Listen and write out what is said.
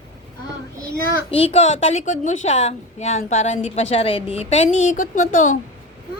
Oh, ino. Iko, talikod mo siya. Yan, para hindi pa siya ready. Penny, ikot mo to.